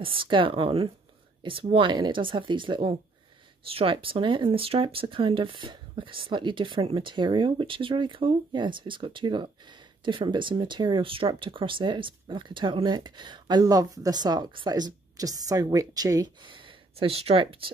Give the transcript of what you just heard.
A skirt on. It's white and it does have these little stripes on it, and the stripes are kind of like a slightly different material, which is really cool. Yeah, so it's got two little different bits of material striped across it. It's like a turtleneck. I love the socks. That is just so witchy. So striped.